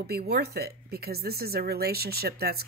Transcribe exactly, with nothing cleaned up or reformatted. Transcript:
Be worth it, because this is a relationship that's